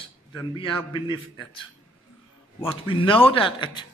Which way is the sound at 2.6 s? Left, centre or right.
Centre.